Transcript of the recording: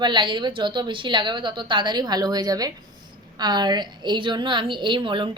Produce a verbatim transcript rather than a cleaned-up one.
লাগিয়ে দেবে, যত বেশি লাগাবে তত তাড়াতাড়ি ভালো হয়ে যাবে। আর এই জন্য আমি এই মলমটা।